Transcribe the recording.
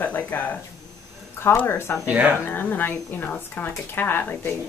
Put like a collar or something on them, and I, you know, it's kind of like a cat, like they